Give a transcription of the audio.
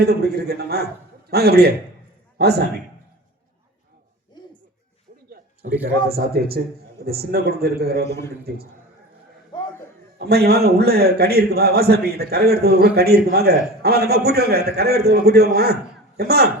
பிடிக்கிறதுக்கு என்னம்மா? வாங்க அப்படியே வா சாமி. அப்படி கரகத்தை சாத்தி வச்சு அந்த சின்ன குழந்தை இருக்க கரகத்தை மட்டும் நிறுத்தி வச்சு. அம்மா இங்க வாங்க, உள்ள கனி இருக்கு, வா வா சாமி. இந்த கரகம் எடுத்தது கூட கனி இருக்கு, வாங்க. ஆமா, அந்த அம்மா கூட்டி வாங்க, அந்த கரகம் எடுத்தவங்களை கூட்டி வாங்கம்மா. எம்மா.